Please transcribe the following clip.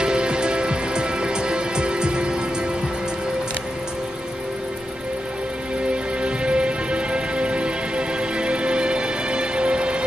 (no speech)